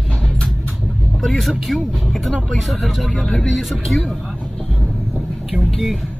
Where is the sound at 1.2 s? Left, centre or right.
Centre.